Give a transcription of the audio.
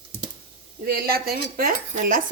இது எல்லாத்தையும் இப்போ நல்லா